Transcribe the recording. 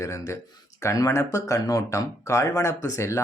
இருந்து. கண்வனப்பு கண்ணோட்டம் கால்வனப்பு செல்லா.